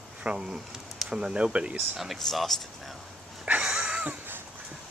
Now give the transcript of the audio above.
From the nobodies. I'm exhausted now.